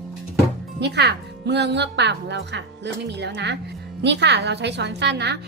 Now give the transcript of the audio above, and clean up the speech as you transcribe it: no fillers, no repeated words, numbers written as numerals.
นี่ค่ะ เมื่อเงือกปลาของเราค่ะเริ่มไม่มีแล้วนะ นี่ค่ะ เราใช้ช้อนสั้นนะ